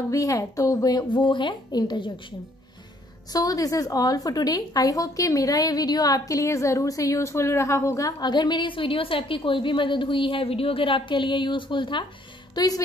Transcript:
भी है तो वो है interjection. So this is all for today. I hope कि मेरा ये वीडियो आपके लिए ज़रूर से यूज़फुल रहा होगा। अगर मेरी इस वीडियो से आपकी कोई भी मदद हुई है, वीडियो अगर आपके लिए यूज़फुल था तो इस